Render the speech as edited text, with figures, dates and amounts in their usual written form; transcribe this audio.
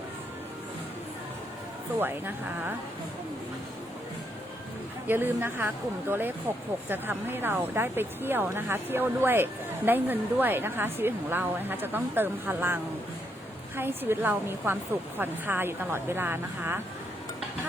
สวยนะคะ อย่าลืมนะคะ กลุ่มตัวเลข 66 จะทำให้เราได้ไปเที่ยวนะคะ เที่ยวด้วยได้เงินด้วยนะคะ ชีวิตของเรานะคะ จะต้องเติมพลัง ให้ชีวิตเรามีความสุขผ่อนคลายอยู่ตลอดเวลานะคะ